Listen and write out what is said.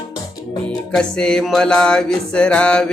मी कसे मला विसरावे.